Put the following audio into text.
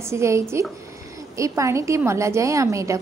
ଆସିଯାଇଛି। ଏଇ ପାଣିଟି ମଲା ଯାଏ ଆମେ ଏଇଟା।